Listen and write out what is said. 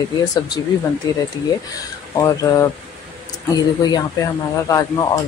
रहती है, सब्जी भी बनती रहती है। और ये देखो यहाँ पे हमारा राजमा।